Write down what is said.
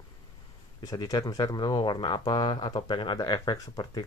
Bisa dicat misalnya teman-teman mau warna apa, atau pengen ada efek seperti